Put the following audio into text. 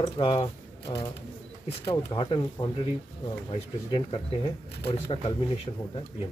और इसका उद्घाटन honorary vice president करते हैं और इसका कल्मिनेशन होता है पीएम।